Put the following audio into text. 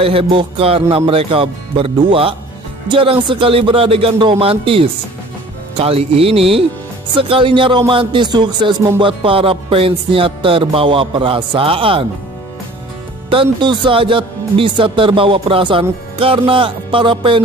Heboh karena mereka berdua jarang sekali beradegan romantis. Kali ini, sekalinya romantis sukses membuat para fansnya terbawa perasaan. Tentu saja bisa terbawa perasaan karena para fans.